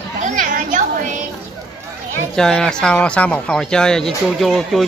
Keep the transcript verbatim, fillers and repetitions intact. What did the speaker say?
Chơi sau sau một hồi chơi chui chui chui.